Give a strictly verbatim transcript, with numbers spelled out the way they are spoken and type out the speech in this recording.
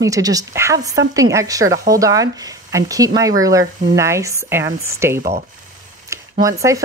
Me to just have something extra to hold on and keep my ruler nice and stable. Once I